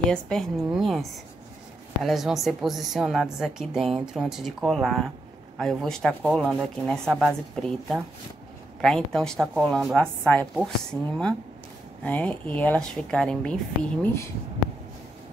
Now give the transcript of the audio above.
E as perninhas, elas vão ser posicionadas aqui dentro antes de colar. Aí eu vou estar colando aqui nessa base preta, pra então estar colando a saia por cima, né? E elas ficarem bem firmes.